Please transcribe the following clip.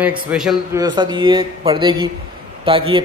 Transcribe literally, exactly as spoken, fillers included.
एक स्पेशल व्यवस्था दी है पर्दे की, ताकि ये।